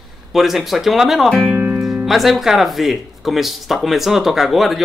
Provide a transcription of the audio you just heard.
Por exemplo, isso aqui é um Lá menor. Mas aí o cara vê, está começando a tocar agora, ele